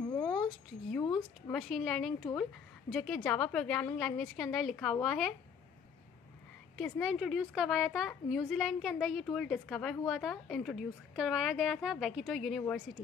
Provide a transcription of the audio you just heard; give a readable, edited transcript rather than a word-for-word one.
Most used machine learning tool जो कि Java programming language के अंदर लिखा हुआ है। किसने इंट्रोड्यूस करवाया था? न्यूजीलैंड के अंदर ये टूल डिस्कवर हुआ था, इंट्रोड्यूस करवाया गया था वैकिटो यूनिवर्सिटी।